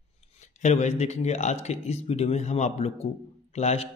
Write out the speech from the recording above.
Hello guys, देखेंगे आज के इस वीडियो में हम आप लोग को क्लास।